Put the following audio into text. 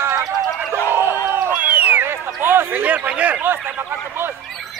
Aduh. Beres tembus. Pinggir, pinggir. Tembus, tembakan tembus.